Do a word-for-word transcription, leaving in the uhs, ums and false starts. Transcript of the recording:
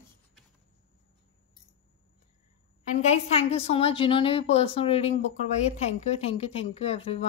And guys thank you so much जिन्होंने भी personal reading book करवाई है। Thank you thank you thank you everyone.